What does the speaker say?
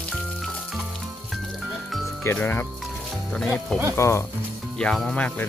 สังเกตดูนะครับ ตอนนี้ผมก็ ยาวมากๆเลย